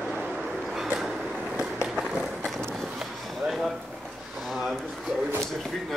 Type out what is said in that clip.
I'm just feet.